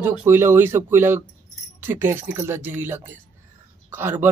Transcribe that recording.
जो कोयला, वही सब कोयला से गैस निकलता है, जहरीला गैस, कार्बन।